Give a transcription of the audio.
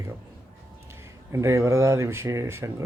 இன்றைய விரதாதி விசேஷங்கள்.